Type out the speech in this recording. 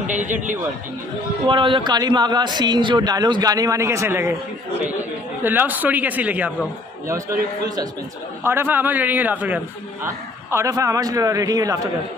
Intelligently working है। What was the Kali माँ का सीन, जो डायलॉग्स, गाने वाने कैसे लगे? The love story कैसी लगी आपको? Love story full suspense. Out of how much rating you have to give? हाँ? Out of how much rating you have to give?